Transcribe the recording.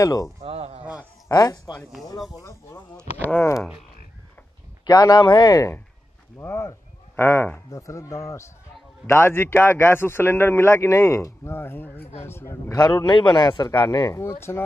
लोग हैं? हाँ। क्या नाम है? हाँ, दशरथ दास। दास जी, क्या गैस सिलेंडर मिला कि नहीं? नहीं, गैस सिलेंडर। घर उर नहीं बनाया सरकार ने? कुछ।